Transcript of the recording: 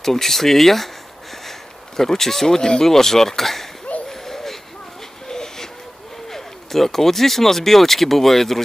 В том числе и я. Короче, сегодня было жарко. Так, а вот здесь у нас белочки бывают, друзья.